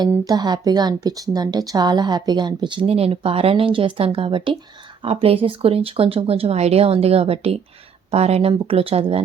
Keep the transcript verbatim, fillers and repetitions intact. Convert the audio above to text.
ఎంత హ్యాపీగా అనిపించింది అంటే చాలా హ్యాపీగా అనిపించింది. నేను పారాయణం చేస్తాను కాబట్టి ఆ ప్లేసెస్ గురించి కొంచెం కొంచెం ఐడియా ఉంది కాబట్టి పారాయణం బుక్లో చదివాను.